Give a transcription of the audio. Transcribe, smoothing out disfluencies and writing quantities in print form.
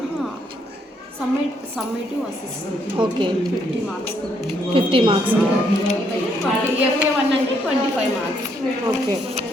Summative assessment. 50 marks. 50 marks. FA 1 అంటే 25 marks. Okay.